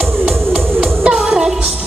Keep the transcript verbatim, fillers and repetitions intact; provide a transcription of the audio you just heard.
Torch.